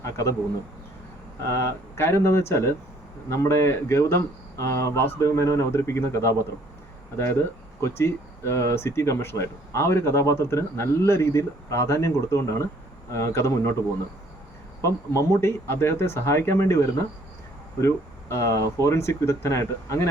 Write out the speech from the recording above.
ആ കഥ പോകുന്നത്. കാര്യം എന്താണെന്ന് വെച്ചാൽ നമ്മുടെ ഗൗതം വാസുദേവ മേനോൻ അവതരിപ്പിക്കുന്ന കഥാപാത്രം, അതായത് കൊച്ചി സിറ്റി കമ്മീഷണറായിട്ട് ആ ഒരു കഥാപാത്രത്തിന് നല്ല രീതിയിൽ പ്രാധാന്യം കൊടുത്തുകൊണ്ടാണ് കഥ മുന്നോട്ട് പോകുന്നത്. അപ്പം മമ്മൂട്ടി അദ്ദേഹത്തെ സഹായിക്കാൻ വേണ്ടി വരുന്ന ഒരു ഫോറൻസിക് വിദഗ്ധനായിട്ട് അങ്ങനെ.